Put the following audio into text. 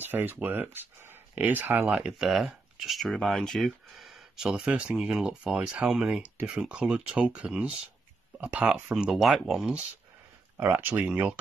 Phase works. It is highlighted there, just to remind you. So the first thing you're going to look for is how many different coloured tokens, apart from the white ones, are actually in your